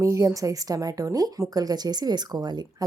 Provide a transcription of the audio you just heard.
Medium size టమాటోని ముక్కలుగా చేసి వేసుకోవాలి.